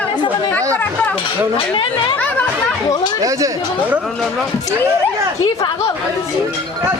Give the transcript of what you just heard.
এই যে। কি পাগল।